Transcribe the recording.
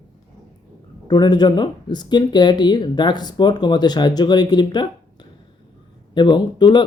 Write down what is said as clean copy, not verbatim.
টোনের জন্য। Skin clarity, dark spot কমাতে সাহায্য করে এই ক্রিমটা এবং তুলা।